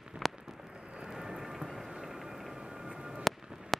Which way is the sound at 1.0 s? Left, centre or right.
Centre.